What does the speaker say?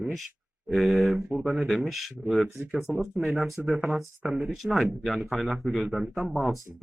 Demiş. Burada ne demiş? Fizik yasaları tüm eylemsiz referans sistemleri için aynı. Yani kaynak ve gözlemciden bağımsızdır.